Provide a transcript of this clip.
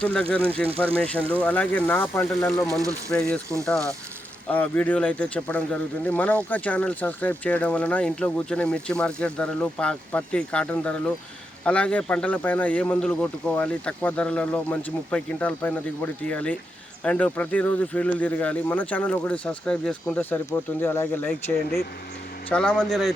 రైతుల దగ్గర నుంచి ఇన్ఫర్మేషన్లు, అలాగే నా పంటలలో మందులు స్ప్రే చేసుకుంటా వీడియోలు అయితే చెప్పడం జరుగుతుంది. మన ఒక ఛానల్ సబ్స్క్రైబ్ చేయడం వలన ఇంట్లో కూర్చొని మిర్చి మార్కెట్ ధరలు, పత్తి కాటన్ ధరలు, అలాగే పంటల పైన ఏ మందులు కొట్టుకోవాలి, తక్కువ ధరలలో మంచి 30 క్వింటాల పైన దిగుబడి తీయాలి అండ్ ప్రతిరోజు ఫీల్డ్లు తిరగాలి. మన ఛానల్ ఒకటి సబ్స్క్రైబ్ చేసుకుంటే సరిపోతుంది. అలాగే లైక్ చేయండి. చాలామంది రైతులు.